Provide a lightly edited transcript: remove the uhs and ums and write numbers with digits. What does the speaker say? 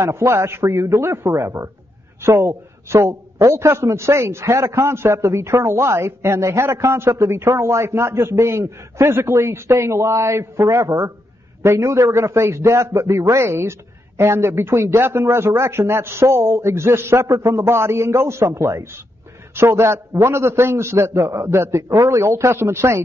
Of flesh for you to live forever. So Old Testament saints had a concept of eternal life, and they had a concept of eternal life not just being physically staying alive forever. They knew they were going to face death but be raised, and that between death and resurrection, that soul exists separate from the body and goes someplace. So that one of the things that the early Old Testament saints